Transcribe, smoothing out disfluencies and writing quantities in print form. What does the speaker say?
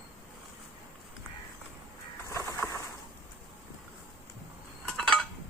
(no speech)